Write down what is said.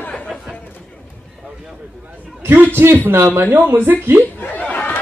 Q Chief naamanya omuziki.